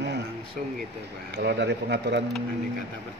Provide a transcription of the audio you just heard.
Langsung gitu Pak. Kalau dari pengaturan Andai kata.